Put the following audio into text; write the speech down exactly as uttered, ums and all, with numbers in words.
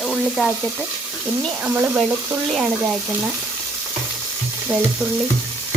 ഉള്ളി ചതച്ചിട്ട് ഇനി നമ്മൾ വെളുത്തുള്ളിയാണ് ചതയ്ക്കുന്നത്. വെളുത്തുള്ളി.